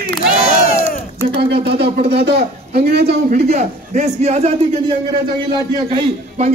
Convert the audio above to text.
जका का दादा पड़दादा अंग्रेजां भिड़ गया, देश की आजादी के लिए अंग्रेजां की लाठियां खाई।